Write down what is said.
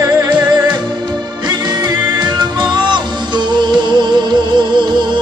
Il mondo.